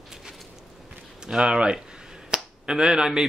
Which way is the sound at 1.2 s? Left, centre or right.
Centre.